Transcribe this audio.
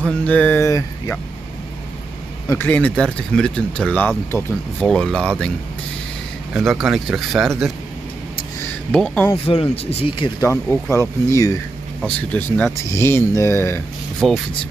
Een kleine 30 minuten te laden tot een volle lading. En dan kan ik terug verder. Bon, aanvullend zie ik er dan ook wel opnieuw, als je dus net geen volfiets.